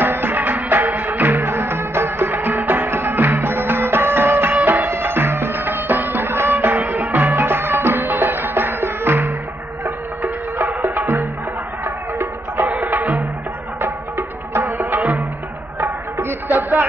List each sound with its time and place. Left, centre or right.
0.0 s music: right
9.8 s music: right
12.6 s music: right
13.7 s music: right
15.8 s music: right